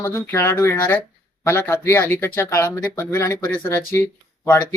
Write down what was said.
मधून खेळाडू येणार आहेत. मला खात्री आहे, अलीकडच्या काळामध्ये पनवेल आणि परिसराची वाढती.